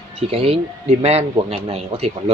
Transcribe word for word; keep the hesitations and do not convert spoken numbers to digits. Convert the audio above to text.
Thì cái demand của ngành này có thể còn lớn.